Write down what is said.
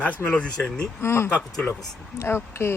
Mash melo చూసేయండి, పక్కా కుచ్చుల్లోకి వస్తుంది. Okay.